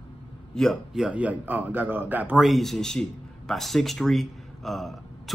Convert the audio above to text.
Yeah. Got braids and shit. About 6'3",